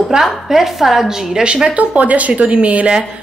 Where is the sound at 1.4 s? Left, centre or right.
Right.